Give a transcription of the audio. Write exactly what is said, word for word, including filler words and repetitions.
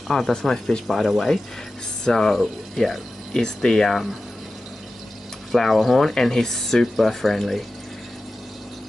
Oh, that's my fish, by the way. So yeah, it's the um, flowerhorn, and he's super friendly.